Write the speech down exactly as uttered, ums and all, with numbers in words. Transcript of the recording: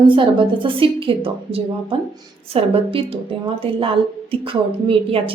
सरबताचा SIP घेतो, जेव्हा आपण सरबत पितो तेव्हा ते लाल तिखट, मीठ याची.